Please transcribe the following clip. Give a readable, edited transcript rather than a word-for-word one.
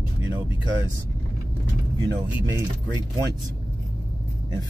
You know, because, you know, he made great points. In